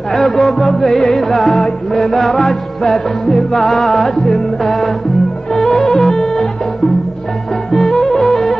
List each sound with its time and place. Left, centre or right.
0.1 s music: centre
7.7 s music: centre